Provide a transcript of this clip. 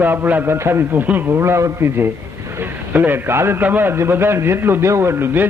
આપણા કથાની પૂર્ણાવૃત્તિ છે, એટલે કાલે તમારે બધાને જેટલું દેવું એટલું.